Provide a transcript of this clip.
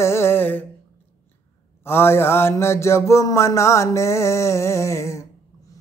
आया न जब मनाने।